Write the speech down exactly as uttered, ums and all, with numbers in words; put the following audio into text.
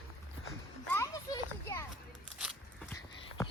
Ben de su içeceğim.